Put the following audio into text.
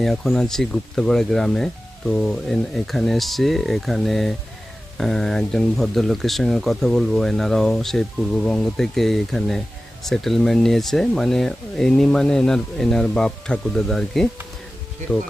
এখন আছি গুপ্তপাড়া গ্রামে। তো এখানে এসেছি, এখানে একজন ভদ্রলোকের সঙ্গে কথা বলবো। এনারাও সেই পূর্ববঙ্গ থেকে এখানে সেটেলমেন্ট নিয়েছে, মানে এনি মানে এনার বাপ ঠাকুরদাদা আর কি। তো।